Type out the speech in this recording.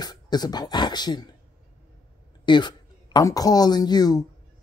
It's about action. If I'm calling you